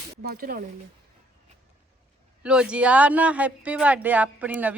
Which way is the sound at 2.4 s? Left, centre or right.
Centre.